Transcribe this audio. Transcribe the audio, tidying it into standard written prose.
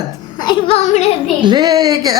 લે કે.